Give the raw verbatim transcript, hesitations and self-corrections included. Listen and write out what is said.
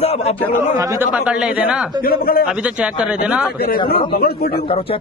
अभी तो पकड़ रहे थे ना, अभी तो चेक कर रहे थे ना। करो चेक।